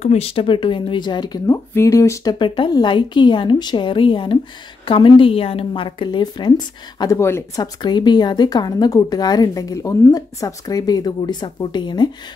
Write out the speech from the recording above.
ഇഷ്ടപ്പെട്ടു എന്ന് വിചാരിക്കുന്നു. വീഡിയോ ഇഷ്ടപ്പെട്ടാൽ ലൈക്ക് ചെയ്യാനും ഷെയർ ചെയ്യാനും കമൻറ്റ് ചെയ്യാനും മറക്കല്ലേ ഫ്രണ്ട്സ്. അതുപോലെ സബ്സ്ക്രൈബ് ചെയ്യാതെ കാണുന്ന കൂട്ടുകാരുണ്ടെങ്കിൽ ഒന്ന് സബ്സ്ക്രൈബ് ചെയ്ത് കൂടി സപ്പോർട്ട് ചെയ്യണേ.